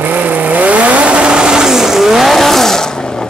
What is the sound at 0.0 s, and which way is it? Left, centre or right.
Vehicle, right.